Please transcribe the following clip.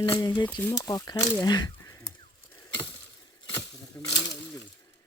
Nó chỉ mất có khá liền.